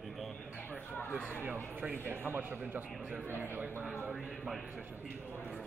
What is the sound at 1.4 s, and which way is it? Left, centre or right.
A man's voice, right.